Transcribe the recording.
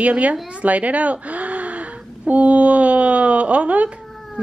Aaliyah, slide it out. Whoa. Oh, look.